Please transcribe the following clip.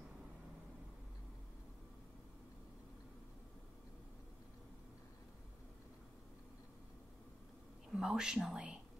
Emotionally.